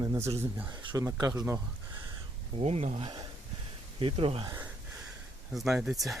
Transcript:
Не зрозуміли, що на кожного умного, хитрого знайдеться.